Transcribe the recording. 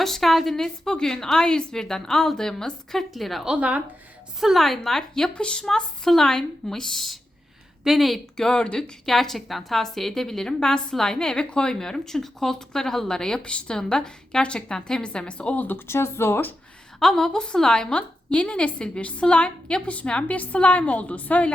Hoş geldiniz. Bugün A101'den aldığımız 40 lira olan slime'lar yapışmaz slime'mış. Deneyip gördük. Gerçekten tavsiye edebilirim. Ben slime'ı eve koymuyorum. Çünkü koltuklara, halılara yapıştığında gerçekten temizlemesi oldukça zor. Ama bu slime'ın yeni nesil bir slime, yapışmayan bir slime olduğu söylendi.